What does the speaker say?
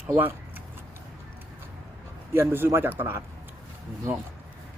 เพราะว่า เอียนไปซื้อมาจากตลาด เนาะ